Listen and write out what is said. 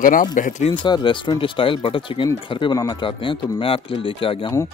अगर आप बेहतरीन सा restaurant style butter chicken घर पे बनाना चाहते हैं तो मैं आपके लिए लेके आ गया हूँ।